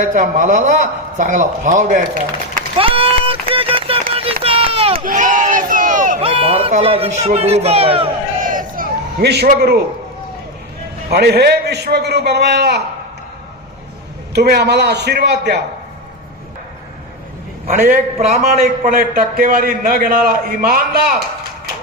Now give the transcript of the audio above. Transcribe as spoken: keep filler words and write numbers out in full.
च्या मालाला चांगला भाव द्यायचा. भारतीय जनता पार्टीचा. आणि भारताला विश्वगुरु बनवायचा, विश्वगुरु. आणि हे विश्वगुरु बनवायला तुम्ही आम्हाला आशीर्वाद द्या आणि एक प्रामाणिकपणे टक्केवारी न घेणारा इमानदार.